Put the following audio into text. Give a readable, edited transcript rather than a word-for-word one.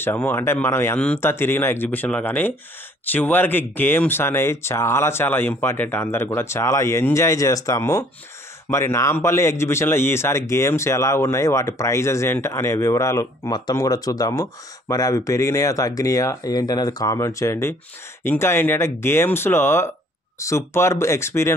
అంటే మనం ఎంత తిరిగిన ఎగ్జిబిషన్లో కానీ చివరికి గేమ్స్ అనేవి చాలా చాలా ఇంపార్టెంట్. అందరు కూడా చాలా ఎంజాయ్ చేస్తాము. మరి నాంపల్లి ఎగ్జిబిషన్లో ఈసారి గేమ్స్ ఎలా ఉన్నాయి, వాటి ప్రైజెస్ ఏంటి అనే వివరాలు మొత్తం కూడా చూద్దాము. మరి అవి పెరిగినాయా తగ్గినాయా ఏంటనేది కామెంట్ చేయండి. ఇంకా ఏంటంటే గేమ్స్లో సూపర్బ్ ఎక్స్పీరియన్స్.